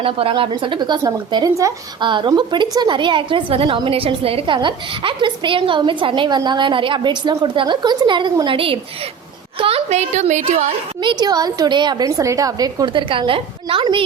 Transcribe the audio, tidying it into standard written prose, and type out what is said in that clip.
பண்ண போகிறாங்க அப்படின்னு சொல்லிட்டு. Because நமக்கு தெரிஞ்ச ரொம்ப பிடிச்ச நிறைய ஆக்ட்ரஸ் வந்து நாமினேஷன்ஸில் இருக்காங்க. ஆக்ட்ரஸ் பிரியங்காவுமே சென்னை வந்தாங்க, நிறைய அப்டேட்ஸ்லாம் கொடுத்தாங்க. கொஞ்ச நேரத்துக்கு முன்னாடி "Can't wait to meet you all today" அப்படின்னு சொல்லிட்டு அப்டேட் கொடுத்துருக்காங்க. நானுமே.